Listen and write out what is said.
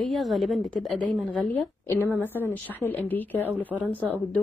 غالبا بتبقى دايما غالية، إنما مثلا الشحن لأمريكا أو لفرنسا أو الدول.